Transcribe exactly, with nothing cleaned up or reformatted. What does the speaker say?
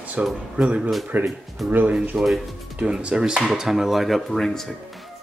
So really, really pretty. I really enjoy doing this. Every single time I light up rings, like